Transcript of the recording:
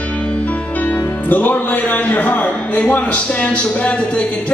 The Lord laid on your heart. They want to stand so bad that they can.